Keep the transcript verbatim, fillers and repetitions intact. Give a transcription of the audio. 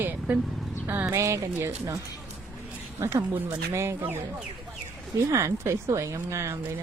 เพื่อนอ่าแม่กันเยอะเนาะ มาทำบุญวันแม่กันเยอะ วิหารสวยๆ งามๆเลยนะ.